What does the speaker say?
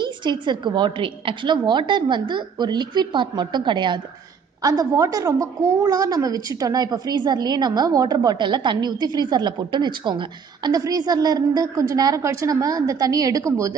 States இருக்குது வாட்டரே. ஆக்சுவலாக water வந்து ஒரு லிக்விட் பார்ட் மட்டும் கிடையாது. அந்த வாட்டர் ரொம்ப கூலாக நம்ம வச்சுட்டோம்னா, இப்போ ஃப்ரீசர்லேயே நம்ம வாட்டர் பாட்டிலில் தண்ணி ஊற்றி ஃப்ரீசரில் போட்டுன்னு வச்சுக்கோங்க. அந்த ஃப்ரீசரில் இருந்து கொஞ்சம் நேரம் கழித்து நம்ம அந்த தண்ணியை எடுக்கும்போது.